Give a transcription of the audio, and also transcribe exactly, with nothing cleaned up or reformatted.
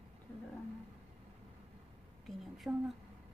就是给两圈了。